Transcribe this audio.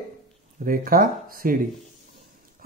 રેખા સીડી.